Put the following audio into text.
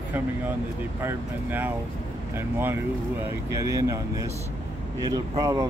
Coming on the department now and want to get in on this. It'll probably